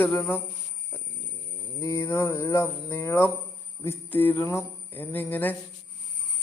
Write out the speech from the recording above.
നീളം, വിസ്തീർണം എന്നിങ്ങനെ.